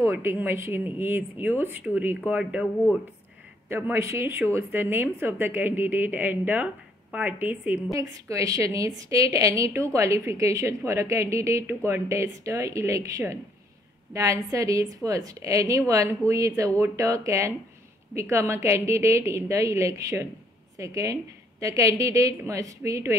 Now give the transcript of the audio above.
Voting machine is used to record the votes. The machine shows the names of the candidate and the party symbol. Next question is, state any two qualification for a candidate to contest the election. The answer is, first, anyone who is a voter can become a candidate in the election. Second, the candidate must be